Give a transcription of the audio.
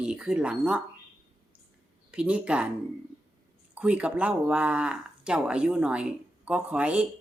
คืนหลังเนาะ พี่นิการ คุยกับเลาว่าเจ้าอายุน้อยกว่าข้อย